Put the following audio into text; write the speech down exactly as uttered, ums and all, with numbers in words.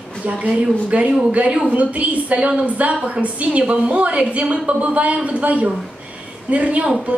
Я горю, горю, горю внутри соленым запахом синего моря, где мы побываем вдвоем. Нырнем в